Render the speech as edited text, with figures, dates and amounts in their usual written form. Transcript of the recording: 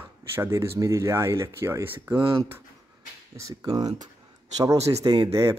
Lixadeira esmerilhar ele aqui, ó. Esse canto, esse canto. Só para vocês terem ideia,